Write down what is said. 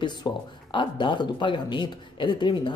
Pessoal, a data do pagamento é determinada.